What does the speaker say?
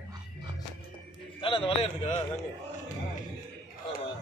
அந்த வலையை எடுத்துக்கா தண்ணி. ஆமாம்.